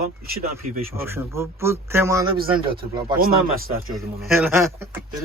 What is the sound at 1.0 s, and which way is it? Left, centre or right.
Speech, centre.